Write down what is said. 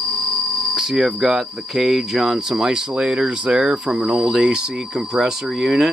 See, I've got the cage on some isolators there from an old AC compressor unit.